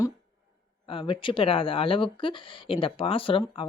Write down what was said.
வெற்றி பெறாத அளவுக்கு இந்த பாசுரம்.